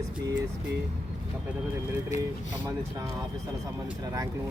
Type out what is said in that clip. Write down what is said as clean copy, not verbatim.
SP, ఇంకా పెద్ద పెద్ద మిలిటరీ సంబంధించిన ఆఫీసర్లకు సంబంధించిన ర్యాంకులు.